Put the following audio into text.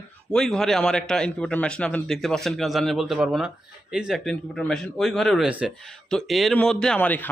ওই ঘরে আমার একটা ইনকিউবেটর মেশিন, আপনারা দেখতে পাচ্ছেন কিনা জানি বলতে পারবো না, এই যে একটা ইনকিউবেটর মেশিন ওই ঘরেও রয়েছে। তো এর মধ্যে আমার এই